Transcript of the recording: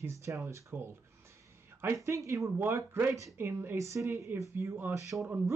His channel is called. I think it would work great in a city if you are short on